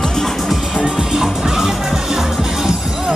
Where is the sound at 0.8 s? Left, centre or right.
Centre.